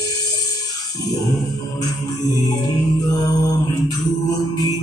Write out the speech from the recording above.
ஒன்றுமே இல்லாமல் துவங்கி.